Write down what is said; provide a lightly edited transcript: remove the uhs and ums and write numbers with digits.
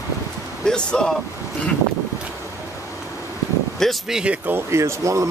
This vehicle is one of the